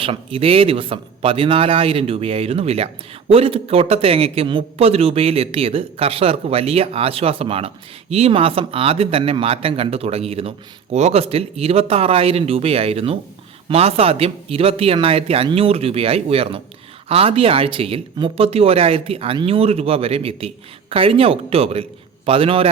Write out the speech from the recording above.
ഇതേ ദിവസം 14,000 രൂപയായിരുന്നു വില. ഒരു കൊട്ടത്തേങ്ങയ്ക്ക് 30 രൂപയിൽ എത്തിയത് കർഷകർക്ക് വലിയ ആശ്വാസമാണ്. ഈ മാസം ആദ്യം തന്നെ മാറ്റം കണ്ടു തുടങ്ങിയിരുന്നു. ഓഗസ്റ്റിൽ 26,000 രൂപയായിരുന്നു. മാസാദ്യം 28,500 രൂപയായി ഉയർന്നു. ആദ്യ ആഴ്ചയിൽ 31,500 രൂപ വരെ എത്തി. കഴിഞ്ഞ ഒക്ടോബറിൽ 11.